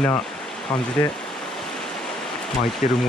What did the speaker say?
な感じで巻いてるも。